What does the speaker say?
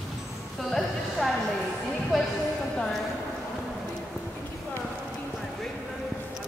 So let's just try the legs. Any questions? I'm sorry. We keep our feet like regular.